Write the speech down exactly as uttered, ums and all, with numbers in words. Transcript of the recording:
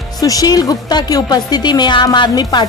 सुशील गुप्ता की उपस्थिति में आम आदमी पार्टी।